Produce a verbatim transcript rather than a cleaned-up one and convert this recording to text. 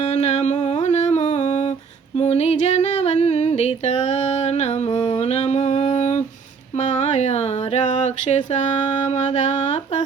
నమో నమో మునిజనవందిత నమో నమో మాయా రాక్షస మదాప.